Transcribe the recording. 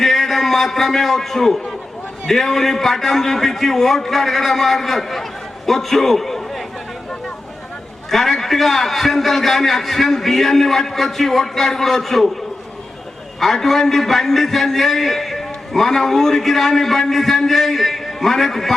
చేయడం మాత్రమే వచ్చు. దేవుని పటం చూపించి ఓట్లు అడగడం వచ్చు. కరెక్ట్ గా అక్షంతలు కానీ బియ్యాన్ని పట్టుకొచ్చి ఓట్లు అడగవచ్చు. అటువంటి బండి సంజయ్, మన ఊరికి రాని బండి సంజయ్ మనకు.